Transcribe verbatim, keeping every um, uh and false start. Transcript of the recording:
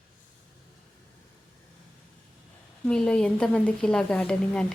మీలో ఎంతమందికి ఇలా గార్డెనింగ్ అంటే?